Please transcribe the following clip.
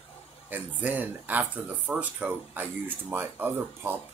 And then after the first coat, I used my other pump.